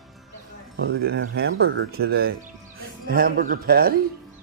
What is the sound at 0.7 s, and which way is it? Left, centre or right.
Speech, right.